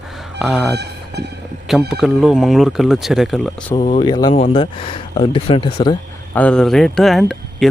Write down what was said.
ಕೆಂಪು ಕಲ್ಲು, ಮಂಗಳೂರು ಕಲ್ಲು, ಚೆರೆಕಲ್ಲು. ಸೊ ಎಲ್ಲನೂ ಒಂದು ಡಿಫ್ರೆಂಟ್ ಹೆಸರು, ಅದರ ರೇಟ್ ಆ್ಯಂಡ್.